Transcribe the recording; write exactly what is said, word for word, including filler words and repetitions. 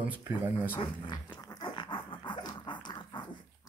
Uns Piranhas an hier.